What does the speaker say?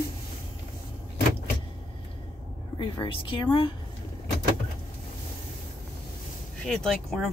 Reverse camera. If you'd like more